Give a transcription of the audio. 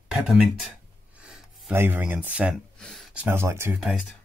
Peppermint flavouring and scent. Smells like toothpaste.